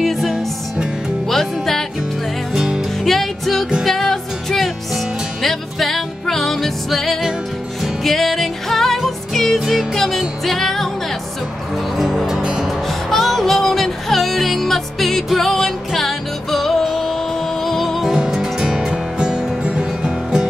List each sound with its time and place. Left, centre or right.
0.0 s music: centre
2.5 s music: centre
3.0 s music: centre
12.0 s music: centre
12.6 s music: centre
18.1 s music: centre